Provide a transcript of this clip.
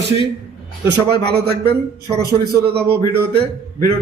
তো সবাই ভালো থাকবেন। সরাসরি চলে যাব ভিডিওতে। ভিডিও।